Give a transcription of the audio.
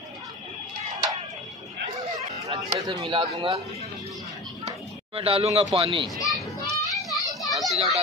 अच्छे से मिला दूंगा। मैं डालूंगा पानी, डालते जाओ।